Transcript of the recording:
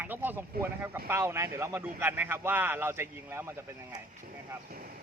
ก็พอสมควรนะครับกับเป้านะ เดี๋ยวเรามาดูกันนะครับว่าเราจะยิงแล้วมันจะเป็นยังไงนะครับ